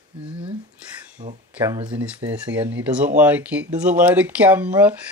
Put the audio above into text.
Oh, camera's in his face again. He doesn't like it. Doesn't like the camera.